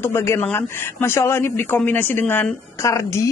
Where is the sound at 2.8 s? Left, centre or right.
Left.